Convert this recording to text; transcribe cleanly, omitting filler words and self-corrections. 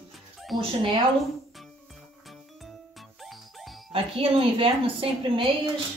Um chinelo. Aqui no inverno sempre meias.